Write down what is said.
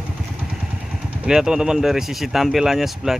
Lihat teman-teman dari sisi tampilannya sebelah